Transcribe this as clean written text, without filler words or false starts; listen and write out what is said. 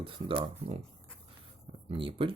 Да, ну, ніпель.